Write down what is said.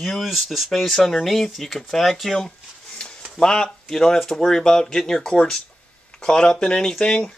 Use the space underneath. You can vacuum, mop. You don't have to worry about getting your cords caught up in anything.